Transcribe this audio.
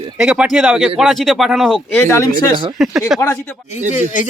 একে পাঠিয়ে দাও, একে করাচিতে পাঠানো হোক। এই ডালিম শেষ, এ করাচিতে। এই যে।